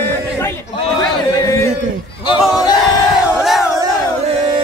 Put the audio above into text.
Ole, ole, ole, ole.